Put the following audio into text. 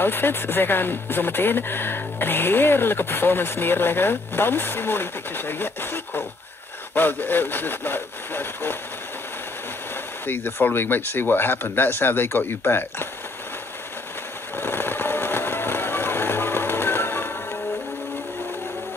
Outfit. Zij gaan zometeen een heerlijke performance neerleggen. Dans. New Morning Picture Show, yeah, a sequel. Well, it was just like flash forward. See the following week, see what happened. That's how they got you back.